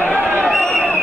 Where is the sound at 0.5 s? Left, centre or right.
Centre.